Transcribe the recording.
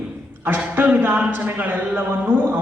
ಅಷ್ಟವಿಧಾರ್ಚನೆಗಳೆಲ್ಲವನ್ನೂ.